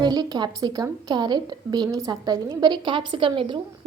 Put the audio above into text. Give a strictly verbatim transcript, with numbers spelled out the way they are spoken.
ಇಲ್ಲಿ capsicum, carrot, beans ಹಾಕ್ತಾಯಿದ್ದೀನಿ. ಬರೀ ಕ್ಯಾಪ್ಸಿಕಮ್ ಇದ್ದರೂ.